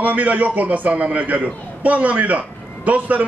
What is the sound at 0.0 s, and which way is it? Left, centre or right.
A man's voice, right.